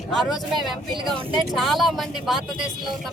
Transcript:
ఆ రోజు మేము ఎంపీలుగా ఉంటే చాలా మంది భారతదేశంలో ఉన్న